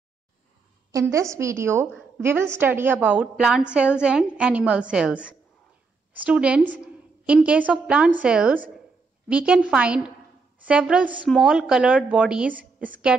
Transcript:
In this video, we will study about plant cells and animal cells. Students, in case of plant cells, we can find several small colored bodies scattered.